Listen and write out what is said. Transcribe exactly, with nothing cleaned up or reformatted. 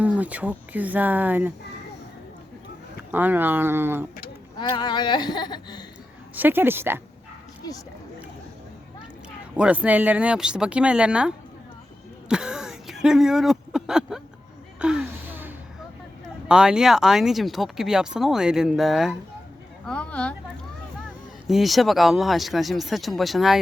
Çok güzel. Şeker işte. İşte. Orasının ellerine yapıştı. Bakayım ellerine. Göremiyorum. Aliye, anneciğim top gibi yapsana onu elinde. Ama. Yiyişe bak Allah aşkına. Şimdi saçın başın her